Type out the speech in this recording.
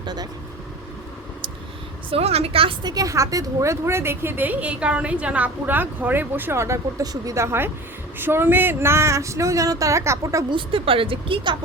দেখেন। সো আমি কাছ থেকে হাতে ধরে ধরে দেখিয়ে দেই এই কারণেই যেন আপুরা ঘরে বসে অর্ডার করতে সুবিধা হয়, শোরুমে না আসলেও যেন তারা কাপড়টা বুঝতে পারে যে কি কাপড়।